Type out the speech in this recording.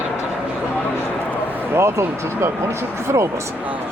Rahat olun çocuklar. Konuşun, küfür olmasın.